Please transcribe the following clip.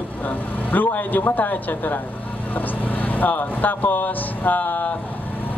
Blue-eyed yung mata, etc. Tapos,